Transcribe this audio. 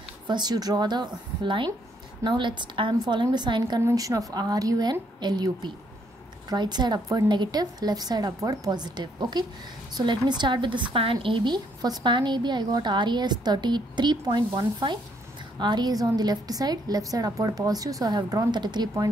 First you draw the line. Now I am following the sign convention of RUN LUP. Right side upward negative, left side upward positive. Okay, so let me start with the span AB. For span AB I got RA as 33.15. RA is on the left side, left side upward positive, so I have drawn 33.